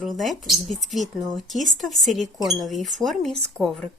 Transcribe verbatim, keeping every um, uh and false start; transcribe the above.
Рулет з бісквітного тіста в силіконовій формі з ковриком.